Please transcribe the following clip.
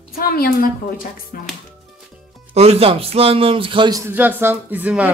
Tam yanına koyacaksın ama. Özlem, slime'larımızı karıştıracaksan izin ver.